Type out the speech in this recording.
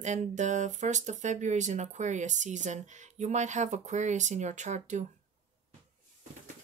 And the 1st of February is in Aquarius season. You might have Aquarius in your chart too.